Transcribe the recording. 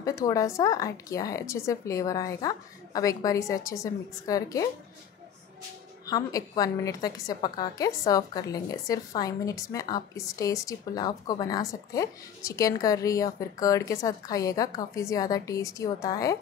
पे थोड़ा सा ऐड किया है, अच्छे से फ्लेवर आएगा। अब एक बार इसे अच्छे से मिक्स करके हम एक 1 मिनट तक इसे पका के सर्व कर लेंगे। सिर्फ 5 मिनट्स में आप इस टेस्टी पुलाव को बना सकते हैं। चिकन करी या फिर कर्ड के साथ खाइएगा, काफ़ी ज़्यादा टेस्टी होता है।